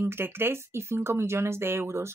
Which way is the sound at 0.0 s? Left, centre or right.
Right.